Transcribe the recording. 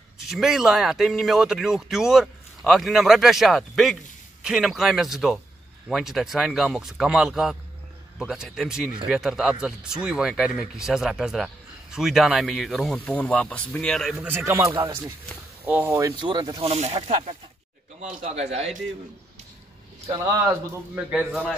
سُہ چھُ مے لایان، تٔمۍ نی مےٚ اوترٕ نیوٗکھ تیوٗر، اَکھ نِنَم رۄپیَس 600، بیٚیہِ کھیٚینَم کامٮ۪س زٕ دۄہ۔ وۄنۍ چھُ تَتہِ سانہِ گامُک سُہ کمال کاک، بہٕ گژھٕ تٔمۍ سٕے نِش، بہتر تہٕ افضل، سُے وۄنۍ کَرِ مےٚ کینٛہہ سیٚزرا پیٚزرا، سُے دیٛاناوِ مےٚ یہِ رُہُن پُہُن واپس۔ بہٕ نیرَے، بہٕ گژھَے کمال کاکَس نِش۔ اوہو، أمۍ ژوٗرَن تہِ تھٲونم نہٕ ہٮ۪کتھا پٮ۪کتھا۔ کمال کاک آسہِ اَتی۔ یِتھ کٔنۍ آس بہٕ، دوٚپ مےٚ گرِ زنانہِ۔